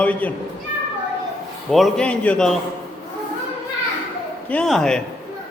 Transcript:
આવી ગયો ને? બોલ ક્યાં ગયો તારો? ક્યાં હે?